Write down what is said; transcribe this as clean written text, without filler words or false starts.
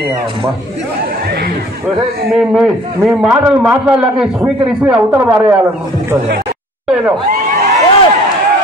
అమ్మా. మీ మీ మీ మాటలు మాట్లాడలేక ఈ స్పీకర్ ఇస్తే అవతల పారేయాలనిపిస్తుంది. నేను.